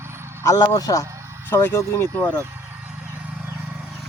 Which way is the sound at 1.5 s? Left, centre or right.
Left.